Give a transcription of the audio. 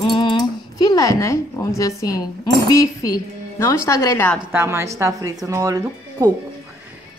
Um filé, né? Vamos dizer assim, um bife. Não está grelhado, tá? Mas está frito no óleo do coco.